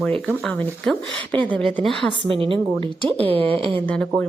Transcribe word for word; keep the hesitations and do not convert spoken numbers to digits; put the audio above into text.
മ്പോഴേക്കും അവനക്കും പിന്നെ അതേപോലെ തന്നെ ഹസ്ബൻഡിനും കൂടിയിട്ട് എന്താണ് കോഴി.